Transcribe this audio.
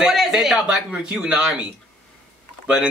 They thought black people were cute in the army. But